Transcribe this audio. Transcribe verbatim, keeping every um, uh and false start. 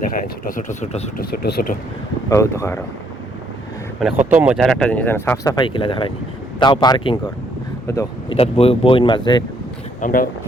দেখায় ছোট ছোট ছোট ছোট ছোট ছোট। ও দেখো, আরো মানে কত মজার একটা জিনিস জানেন, সাফ সাফাই কিলা দেখায়নি, তাও পার্কিং কর। তো এটা বইন মাঝে আমরা।